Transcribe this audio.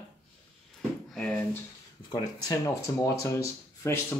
And we've got a tin of tomatoes, fresh tomatoes.